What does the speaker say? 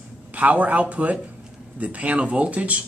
Power output, the panel voltage.